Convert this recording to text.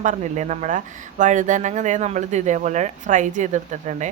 പറഞ്ഞില്ലേ, നമ്മുടെ വഴുതനങ്ങ നമ്മളിത് ഇതേപോലെ ഫ്രൈ ചെയ്തെടുത്തിട്ടുണ്ട്.